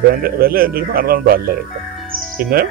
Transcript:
വില എന്റെ ഒരു മാനദണ്ഡമല്ല കേട്ടോ. പിന്നെ.